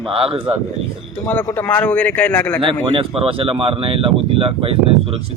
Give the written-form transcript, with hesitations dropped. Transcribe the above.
आगच आग झाली सगळी. तुम्हाला कुठं मार वगैरे काय लागला का म्हणजे? नाही, कोण्याच प्रवाशाला मार नाही लागू दिला, काहीच नाही, सुरक्षित.